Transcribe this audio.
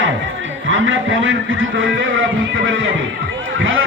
আমরা কমেন্ট কিছু করলে ওরা বুঝতে পেরে যাবে। খেলা।